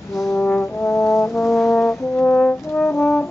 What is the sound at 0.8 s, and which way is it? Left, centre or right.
Brass instrument, left.